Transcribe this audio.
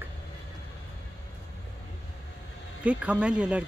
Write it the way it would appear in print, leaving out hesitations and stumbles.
Ve kamelyalar.